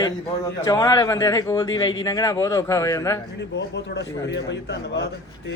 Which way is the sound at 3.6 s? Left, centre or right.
Left.